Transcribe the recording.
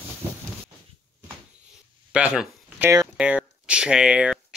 Bathroom. Chair, chair, chair.